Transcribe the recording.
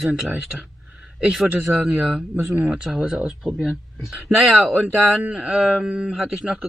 Sind leichter. Ich würde sagen, ja, müssen wir mal zu Hause ausprobieren. Naja, und dann hatte ich noch